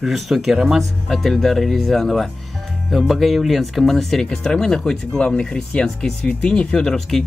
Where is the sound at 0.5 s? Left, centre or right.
Centre.